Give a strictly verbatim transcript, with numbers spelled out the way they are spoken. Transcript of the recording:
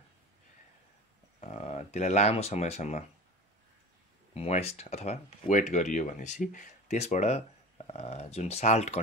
त्यसलाई लामो समयसम्म मोइस्ट अथवा वेट गरियो भनेपछि त्यसबाट जुन साल्ट।